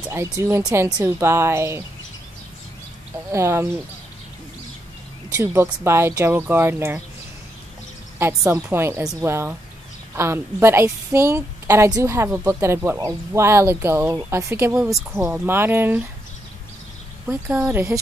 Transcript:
I do intend to buy two books by Gerald Gardner at some point as well. But I think, and I do have a book that I bought a while ago. I forget what it was called. Modern Wicca, the